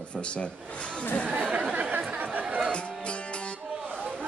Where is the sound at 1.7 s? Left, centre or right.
Right.